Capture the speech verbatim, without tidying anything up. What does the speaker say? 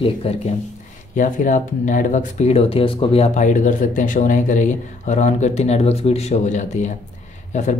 Click करके। या फिर आप नेटवर्क स्पीड होती है उसको भी आप हाइड कर सकते हैं, शो नहीं करेगी, और ऑन करती network speed show हो जाती है। या फिर।